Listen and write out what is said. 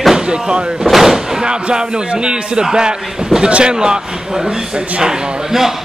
DJ Carter now driving those knees to the back, the chin lock.